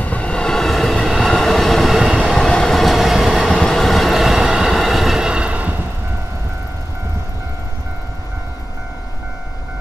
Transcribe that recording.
(no speech)